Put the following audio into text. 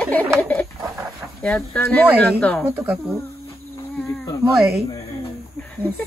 やったね。もうえい？もっと書く？もうえい？